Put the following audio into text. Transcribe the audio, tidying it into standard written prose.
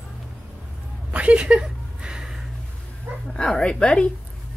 All right, buddy.